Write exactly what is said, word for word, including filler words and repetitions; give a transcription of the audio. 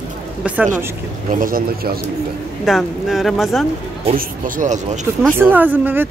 Босоножки. Ramazan'da Kazım Büfe. Да, Ramazan. Oruç tutması lazım aşkım. Tutması lazım, evet.